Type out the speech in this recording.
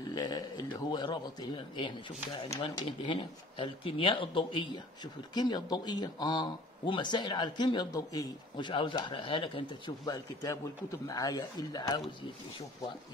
اللي هو ربط إيه، نشوف ده عنوانه إيه ده هنا، الكيمياء الضوئية. شوف الكيمياء الضوئية، ومسائل على الكيمياء الضوئية، مش عاوز احرقها لك، انت تشوف بقى الكتاب والكتب معايا اللي عاوز يشوفها.